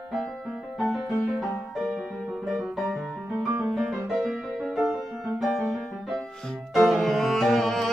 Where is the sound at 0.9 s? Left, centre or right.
Centre.